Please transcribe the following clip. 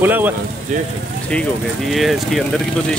खुला हुआ है जी, ठीक हो गया जी। ये है इसकी अंदर की पोजीशन।